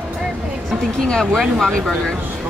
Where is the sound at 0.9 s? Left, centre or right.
Centre.